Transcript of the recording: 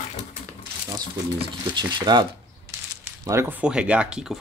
Tem umas folhinhas aqui que eu tinha tirado. Na hora que eu for regar aqui, que eu